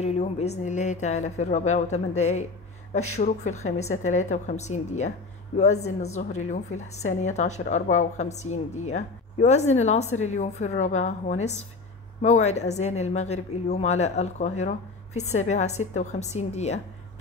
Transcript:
اليوم بإذن الله تعالى في 4:08، الشروق في 5:53، يؤذن الظهر اليوم في 12:54، يؤذن العصر اليوم في 4:30، موعد أذان المغرب اليوم على القاهرة في 7:56.